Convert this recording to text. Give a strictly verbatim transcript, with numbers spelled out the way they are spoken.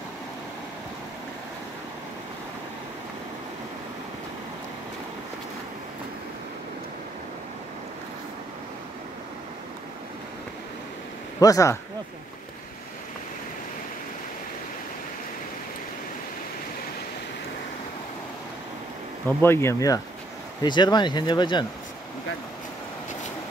Wes a? Wes a. Baba yem ya. Hêçer vanê, şenê veceno.